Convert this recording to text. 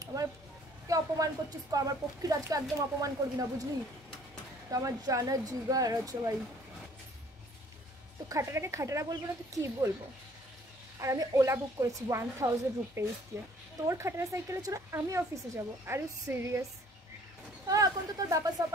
আমার কে অপমান করছিস কর, আমার পক্ষীরাজকে একদম অপমান করবি না, বুঝলি তো? আমার জানার জিগার আছে ভাই। তো খাটারাকে খাটারা বলবো না তো কী বলবো? আর আমি ওলা বুক করেছি 1000 রুপিস দিয়ে। তোর খাটারা সাইকেলে চলে আমি অফিসে যাবো। Are you serious? হ্যাঁ, এখন তো তোর ব্যাপার স্যাপার।